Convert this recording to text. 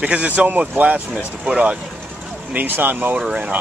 Because it's almost blasphemous to put a Nissan motor in a